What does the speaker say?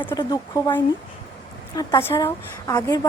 এতটা দুঃখ পাইনি। আর তাছাড়াও আগের।